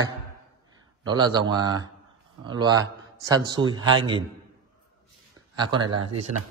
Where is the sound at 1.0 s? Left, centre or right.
Centre.